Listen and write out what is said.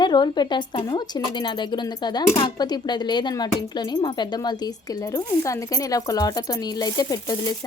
Role పెట్టేస్తాను, చిన్నది నా దగ్గర ఉంది కదా. కాకపోతే ఇప్పుడు అది లేదనమాట ఇంట్లోని, మా పెద్దమ్మ వాళ్ళు తీసుకెళ్లారు. ఇంకా అందుకని ఇలా ఒక లోటతో నీళ్ళు అయితే పెట్టి వదిలేసాను.